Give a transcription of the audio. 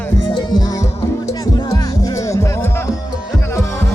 สัญญาสิได้บ่